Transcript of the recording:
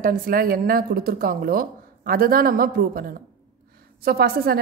சென்டென்ஸில் என்ன கொடுத்துருக்காங்களோ அதை தான் நம்ம ப்ரூவ் பண்ணணும். So first.